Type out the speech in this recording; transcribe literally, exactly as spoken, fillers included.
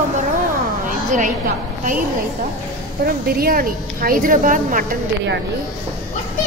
அப்புறம் இது ரைத்தா, தயிர் ரைத்தா, அப்புறம் பிரியாணி, ஹைதராபாத் மட்டன் பிரியாணி.